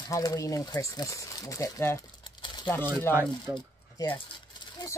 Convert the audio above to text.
Halloween and Christmas. We'll get the flashy light. Dog. Yeah. It's